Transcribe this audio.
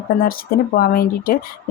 നേർച്ചത്തിന് പോകാൻ വേണ്ടിയിട്ട്.